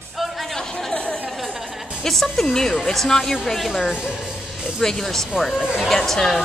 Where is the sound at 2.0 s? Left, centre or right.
Centre.